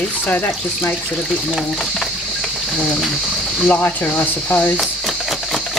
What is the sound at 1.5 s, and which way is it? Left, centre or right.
Speech, centre.